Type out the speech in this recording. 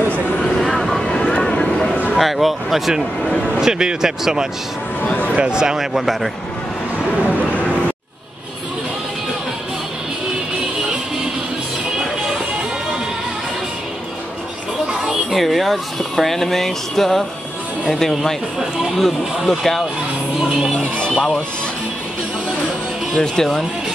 All right, well, I shouldn't videotape so much because I only have one battery. Here we are, just looking for anime stuff. Anything we might look out and wow us. There's Dylan.